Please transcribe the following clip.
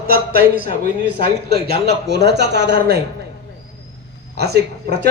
ताईंनी वहिनींनी सांगितलं, ज्यांना कोणाचाच आधार नाही असे प्रचंड.